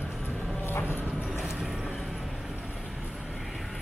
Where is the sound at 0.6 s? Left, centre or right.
Left.